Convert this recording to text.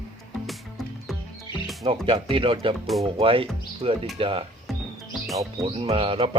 นอกจากที่เราจะปลูกไว้เพื่อที่จะ เอาผลมารับ